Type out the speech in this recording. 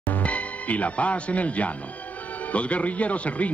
Y la paz en el llano. Los guerrilleros se rinden.